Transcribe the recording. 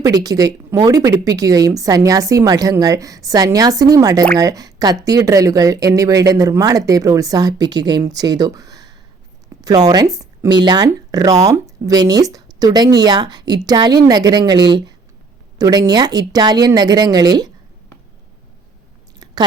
മോടി പിടിപ്പിക്കുകയും സന്യാസി മഠങ്ങൾ, സന്യാസിനി മഠങ്ങൾ, കത്തീഡ്രലുകൾ എന്നിവയുടെ നിർമ്മാണത്തെ പ്രോത്സാഹിപ്പിക്കുകയും ചെയ്തു. ഫ്ലോറൻസ്, മിലാൻ, റോം, വെനീസ് തുടങ്ങിയ ഇറ്റാലിയൻ നഗരങ്ങളിൽ.